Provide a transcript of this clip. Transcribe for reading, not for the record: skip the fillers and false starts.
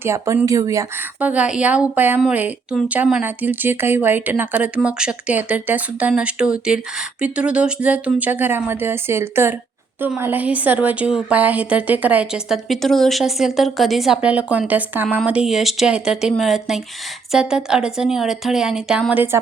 आपण घेऊया. बघा, या उपायामुळे तुमच्या मनातील जे काही वाईट नकारात्मक शक्ती आहे तर त्यासुद्धा नष्ट होतील. पितृदोष जर तुमच्या घरामध्ये असेल तर तुम्हाला हे सर्व जे उपाय आहे तर ते करायचे असतात. पितृदोष असेल तर कधीच आपल्याला कोणत्याच कामामध्ये यश जे आहे तर ते मिळत नाही. सतत अडचणी, अडथळे आणि त्यामध्येच.